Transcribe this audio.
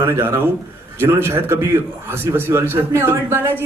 जा रहा हूँ, जिन्होंने शायद कभी हंसी वसी वाली से अपने ऑल्ट बालाजी।